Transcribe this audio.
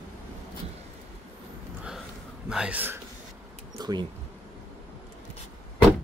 Nice. Clean.